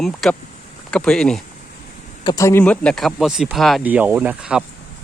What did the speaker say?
กับเพนี่ กับไทยมีมดนะครับวสิพาเดี่ยวนะครับ